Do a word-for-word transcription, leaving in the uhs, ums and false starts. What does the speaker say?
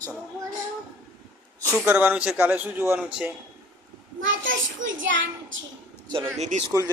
ચલો, શું કરવાનું છે કાલે? શું જોવાનું છે? મારે તો સ્કૂલ જવાનું છે. ચલો, દીદી સ્કૂલ.